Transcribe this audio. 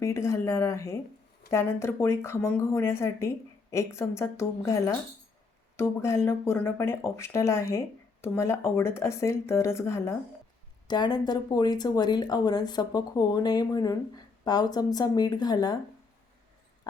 पीठ घालणार आहे. त्यानंतर पोळी खमंग होण्यासाठी 1 चमचा तूप घाला. तूप घालणं पूर्णपणे ऑप्शनल आहे, तुम्हाला आवडत असेल तरच घाला. त्यानंतर पोळीचं वरील आवरण सपक होऊ नये म्हणून पाव चमचा मीठ घाला.